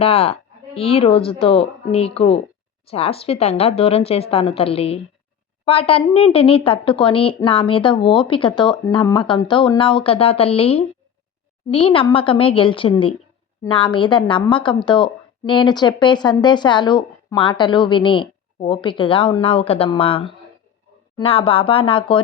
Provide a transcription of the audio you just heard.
ఈ రోజుతో నీకు శాశ్వతంగా దూరం చేస్తాను తల్లి. వాటన్నింటినీ తట్టుకొని నా మీద ఓపికతో నమ్మకంతో ఉన్నావు కదా తల్లి. నీ నమ్మకమే గెలిచింది. నా మీద నమ్మకంతో నేను చెప్పే సందేశాలు మాటలు విని ఓపికగా ఉన్నావు కదమ్మా. నా బాబా నా.